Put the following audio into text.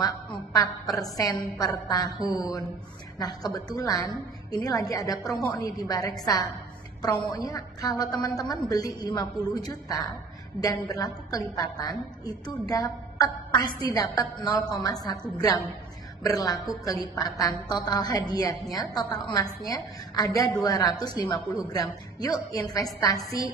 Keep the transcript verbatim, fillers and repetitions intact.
Empat persen per tahun. Nah, kebetulan ini lagi ada promo nih di Bareksa. Promonya kalau teman-teman beli lima puluh juta dan berlaku kelipatan, itu dapat pasti dapat nol koma satu gram berlaku kelipatan. Total hadiahnya, total emasnya ada dua ratus lima puluh gram. Yuk investasi.